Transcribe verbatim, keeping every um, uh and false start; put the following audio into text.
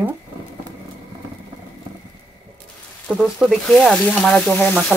हूँ। तो दोस्तों देखिए अभी हमारा जो है मसाला।